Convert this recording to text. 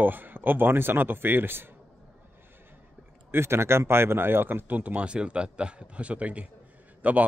On vaan niin sanaton fiilis. Yhtenäkään päivänä ei alkanut tuntumaan siltä, että olisi jotenkin.